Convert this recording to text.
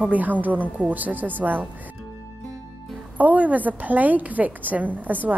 Probably hung, drawn and quartered as well. Oh, he was a plague victim as well.